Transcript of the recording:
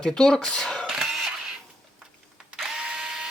Торкс.